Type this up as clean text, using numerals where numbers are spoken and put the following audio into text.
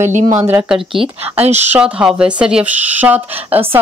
Ավելի մանրակրկիտ, այն շատ հավես էր եւ շատ։